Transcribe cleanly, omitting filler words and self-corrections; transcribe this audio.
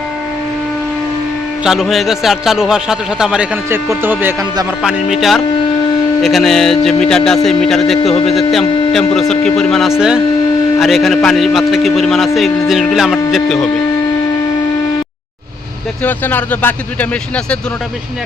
চালু হয়ে গেছে। আর চালু হওয়ার সাথে সাথে আমার এখানে চেক করতে হবে, এখানে যে আমার পানির মিটার, এখানে যে মিটারটা আছে এই মিটারে দেখতে হবে যে টেম্পারেচার কী পরিমাণ আছে আর এখানে পানির মাত্রা কী পরিমাণ আছে, এই জিনিসগুলো আমার দেখতে হবে। দেখতে পাচ্ছেন আর যে বাকি দুইটা মেশিন আছে, দুটোটা মেশিনে।